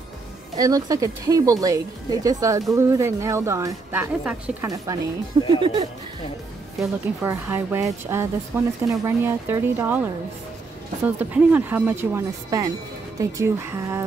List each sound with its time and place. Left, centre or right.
0.6 s speech: centre
6.8 s speech: centre
11.1 s speech: centre